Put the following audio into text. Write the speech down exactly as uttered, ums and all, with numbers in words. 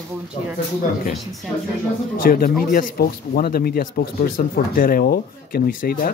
Volunteer Coordination Center. So you're the media spokes, one of the media spokesperson for T R O. Can we say that?